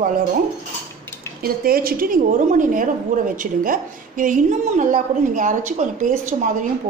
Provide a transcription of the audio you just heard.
வளரும். இதை தேய்ச்சிட்டு நீங்கள் 1 மணி நேரம் ஊற வச்சுடுங்க. இதை இன்னமும் நல்லா கூட நீங்கள் அரைச்சி கொஞ்சம் பேஸ்ட்டு மாதிரியும்.